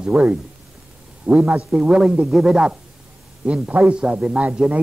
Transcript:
Word. We must be willing to give it up in place of imagination.